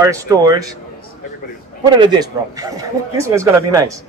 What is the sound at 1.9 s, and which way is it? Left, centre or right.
Speech, centre.